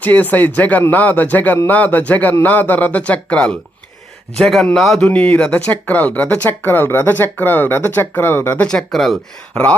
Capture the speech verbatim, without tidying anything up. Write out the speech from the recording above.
చేసై జగన్నాథ జగన్నాథ జగన్నాథ రథచక్రాల్, జగన్నాథుని రథచక్రాల్ రథచక్రాల్ రథచక్రాల్ రథచక్రాల్ రథచక్రాల్. రా.